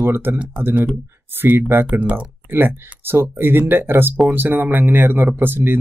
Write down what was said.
അതുപോലെ തന്നെ അതിനൊരു ഫീഡ്ബാക്ക് ഉണ്ടാവും, അല്ലേ? സോ ഇതിന്റെ റെസ്പോൺസിനെ നമ്മൾ എങ്ങനെയായിരുന്നു റെപ്രസെൻറ്റ്?